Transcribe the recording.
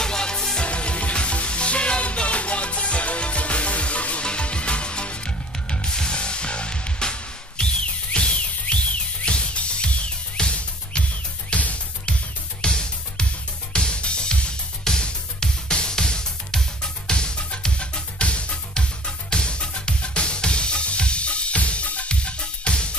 What to say? She don't know what to say to him.